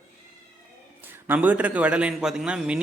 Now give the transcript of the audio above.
நம்மகிட்ட இருக்க வெடை லைன் பார்த்தீங்கன்னா மினி.